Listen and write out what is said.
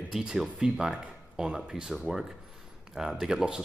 Detailed feedback on that piece of work. They get lots of